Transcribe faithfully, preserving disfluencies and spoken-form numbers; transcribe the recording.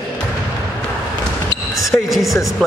Seiji says play.